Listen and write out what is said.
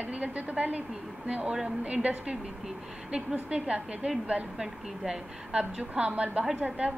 Agriculture तो पहले थी इतने और इंडस्ट्री भी थी, लेकिन उसमें क्या किया जाए, डेवलपमेंट की जाए। अब जो खाम माल बाहर जाता है।